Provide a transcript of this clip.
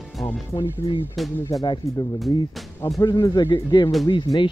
23 prisoners have actually been released. Prisoners are getting released.